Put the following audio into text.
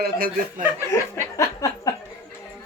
देत नाही.